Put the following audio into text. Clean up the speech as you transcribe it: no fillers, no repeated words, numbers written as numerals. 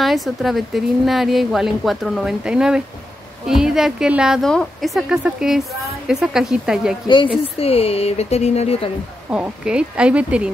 Es otra veterinaria, igual en $4.99. Y de aquel lado, ¿esa casa qué es? Esa cajita, Jackie. Es veterinario también. Ok, hay veterinario.